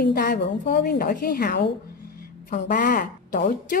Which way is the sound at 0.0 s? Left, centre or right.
Left.